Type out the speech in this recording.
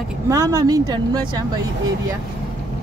Mama, mi nitanunua shamba hii area.